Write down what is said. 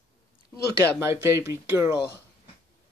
Look at my baby girl.